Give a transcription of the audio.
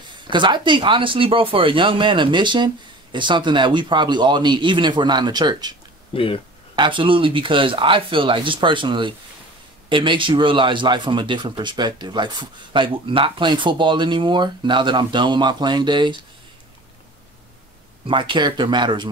Because I think, honestly, bro, for a young man, a mission is something that we probably all need, even if we're not in the church. Yeah. Absolutely, because I feel like, just personally, it makes you realize life from a different perspective. Like not playing football anymore, now that I'm done with my playing days, my character matters more.